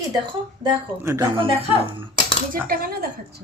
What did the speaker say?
দেখো দেখো দেখো, দেখাও, নিজের টাকা না দেখাচ্ছ।